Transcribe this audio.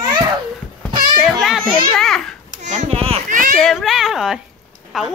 Tìm ra, tìm ra. Tránh ra. Tìm ra rồi. Không.